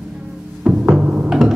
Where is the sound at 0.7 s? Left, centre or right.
Centre.